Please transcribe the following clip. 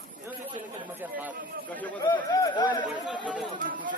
Eu não sei se ele é demasiado rápido. Ou ele.